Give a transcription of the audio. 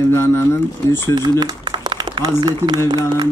Mevlana'nın bir sözünü, Hazreti Mevlana'nın.